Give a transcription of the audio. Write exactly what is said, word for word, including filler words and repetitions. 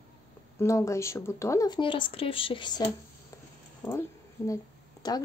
Много еще бутонов не раскрывшихся. Он также.